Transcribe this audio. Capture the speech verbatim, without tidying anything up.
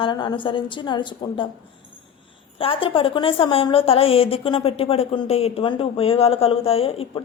అనుసరించి నడుచుకుంటాం. రాత్రి పడుకునే సమయంలో తల ఏ దిక్కున పెట్టి పడుకుంటే ఎటువంటి ఉపయోగాలు కలుగుతాయో ఇప్పుడు.